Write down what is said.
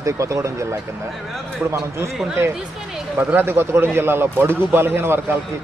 కొత్తగూడెం జిల్లా కింద ఇప్పుడు మనం చూసుకుంటే భద్రాద్రి కొత్తగూడెం జిల్లాలో బడుగు బలహీన వర్గాలకి.